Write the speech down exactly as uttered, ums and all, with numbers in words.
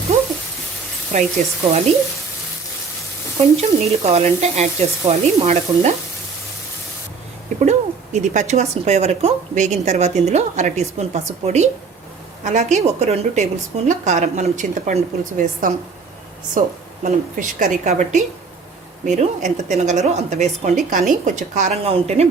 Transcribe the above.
Fry చేసుకోవాలి. కొంచెం నీళ్ళు కావాలంటే యాడ్ చేసుకోవాలి మాడకుండా. ఇప్పుడు ఇది పచ్చివాసన పోయే వరకు వేగిన తర్వాత ఇందులో అర టీ స్పూన్ పసుపు పొడి, అలాగే ఒక రెండు టేబుల్ స్పూన్ల కారం. మనం చింతపండు పులుసు వేస్తాం, సో మనం ఫిష్ కర్రీ కాబట్టి మీరు ఎంత తినగలరో అంత వేసుకోండి, కానీ కొంచెం కారంగా ఉంటేనే.